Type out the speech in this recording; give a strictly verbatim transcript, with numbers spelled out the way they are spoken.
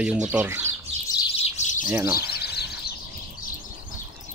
Yung motor. Ayan o.